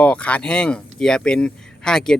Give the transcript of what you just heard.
คลัตช์แห้งเกียร์เป็น 5 เกียร์